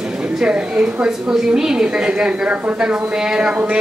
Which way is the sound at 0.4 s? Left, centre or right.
Centre.